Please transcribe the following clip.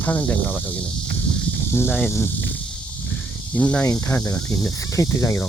타는 데인가 봐, 여기는. 인라인 타는 데 같아. 있는 스케이트장 이런.